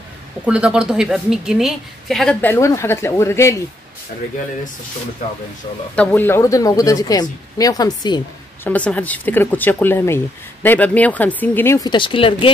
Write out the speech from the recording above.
وكل ده برضه هيبقى ب 100 جنيه. في حاجات بألوان وحاجات لا. والرجالي؟ الرجالي لسه الشغل بتاعه جاي ان شاء الله. طب والعروض الموجودة دي كام؟ 150، عشان بس ما حدش يفتكر الكوتشيه كلها 100. ده يبقى ب 150 جنيه. وفي تشكيله رجالي.